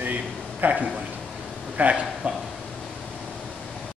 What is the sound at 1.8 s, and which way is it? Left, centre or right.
Speech, right.